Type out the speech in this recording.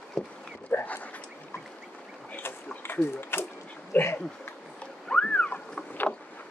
Shake this tree up.